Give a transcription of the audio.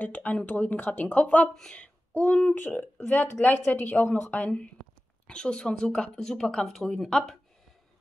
Einem Droiden gerade den Kopf ab und wehrt gleichzeitig auch noch einen Schuss vom Superkampfdroiden ab.